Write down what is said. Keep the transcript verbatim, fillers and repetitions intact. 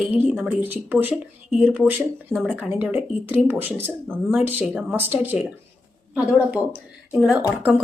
Daily നമ്മുടെ ഈ ഒരു ചിക്ക് പോർഷൻ, ഈ ഒരു പോർഷൻ, നമ്മുടെ കണ്ണിന്റെ അവിടെ ഇത്രയും പോർഷൻസ് നന്നായിട്ട് ചെയ്യുക, മസ്റ്റായിട്ട് ചെയ്യുക. അതോടൊപ്പം നിങ്ങൾ ഉറക്കം.